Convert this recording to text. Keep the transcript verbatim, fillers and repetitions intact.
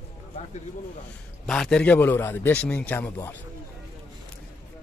Barterga bo'laveradi. Barterga bo'laveradi. besh ming kami bor.